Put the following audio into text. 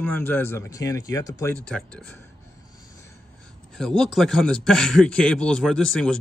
Sometimes as a mechanic, you have to play detective. It looked like on this battery cable is where this thing was